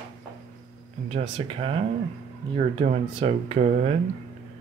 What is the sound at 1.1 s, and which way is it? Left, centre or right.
Speech, right.